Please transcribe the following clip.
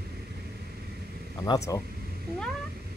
A na co? Nie.